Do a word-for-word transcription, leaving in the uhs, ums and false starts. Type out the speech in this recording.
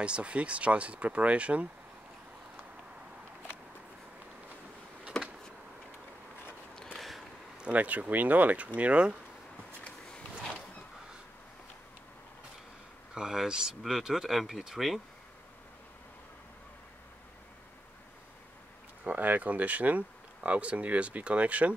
ISOFIX, child seat preparation. Electric window, electric mirror. Car has Bluetooth, M P three, air conditioning, aux and U S B connection.